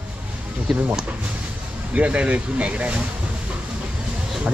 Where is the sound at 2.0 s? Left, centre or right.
Right.